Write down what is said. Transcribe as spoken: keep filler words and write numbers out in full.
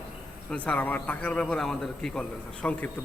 Sir, আমার টাকার ব্যাপারে আমাদের কি করলেন স্যার, সংক্ষিপ্ত।